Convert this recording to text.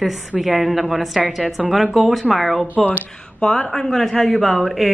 This weekend I'm going to start it, so I'm going to go tomorrow. But what I'm going to tell you about